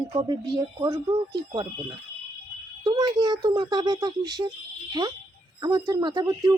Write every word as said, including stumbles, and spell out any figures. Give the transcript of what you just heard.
কবে বিয়ে করব কি করব না, তোমাকে এত মাথা ব্যথা কিসের? হ্যাঁ, আমার তো মাথা ভর্তি।